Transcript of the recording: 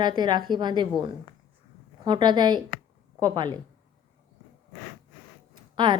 হাতে রাখি বাঁধে বোন, ফোঁটা দেয় কপালে। আর।